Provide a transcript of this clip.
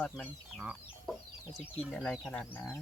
อดมัน เนาะ มันจะกินอะไรขนาดนั้น